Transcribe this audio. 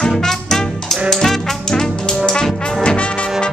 (no speech)